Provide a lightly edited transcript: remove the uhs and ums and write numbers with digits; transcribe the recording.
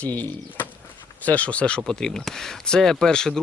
Все, що потрібно. Це перший,